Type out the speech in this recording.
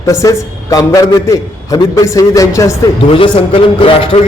तसेच कामगार नेते हमीदभाई सय्यद यांच्या हस्ते ध्वजसंकलन करून राष्ट्रगीत.